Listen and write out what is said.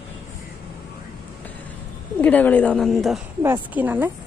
ಗಿಡಗಳಿದಾವೆ ನಂದು ಬ್ಯಾಸ್ಗಿನಲ್ಲೇ.